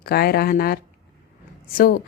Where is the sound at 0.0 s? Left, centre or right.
Left.